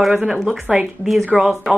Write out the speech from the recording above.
Photos and it looks like these girls all